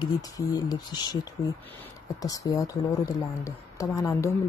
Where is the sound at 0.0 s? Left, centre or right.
Centre.